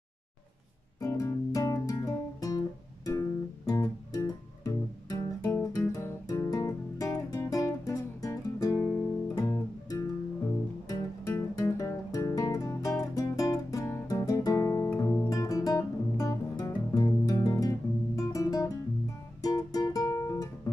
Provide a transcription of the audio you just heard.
(no speech)